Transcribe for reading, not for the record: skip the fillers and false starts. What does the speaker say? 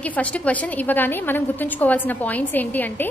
first question ఇవ్వగానే మనం గుర్తుంచుకోవాల్సిన పాయింట్స్ ఏంటి అంటే,